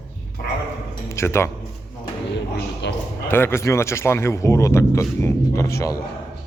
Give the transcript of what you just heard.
Правильно. Чи так? Та якось в нього наче шланги вгору так, ну, торчали.